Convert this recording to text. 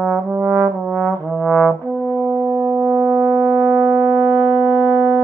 (no speech)